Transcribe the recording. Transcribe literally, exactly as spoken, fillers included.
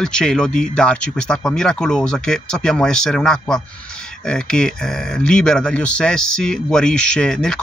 Cielo di darci quest'acqua miracolosa che sappiamo essere un'acqua eh, che eh, libera dagli ossessi, guarisce nel